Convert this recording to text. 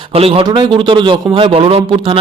ফলে ঘটনায় গুরুতর জখম হয় বলরামপুর থানার।